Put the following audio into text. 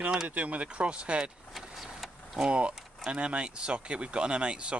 You can either do them with a crosshead or an M8 socket. We've got an M8 socket.